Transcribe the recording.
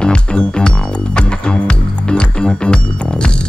(no speech)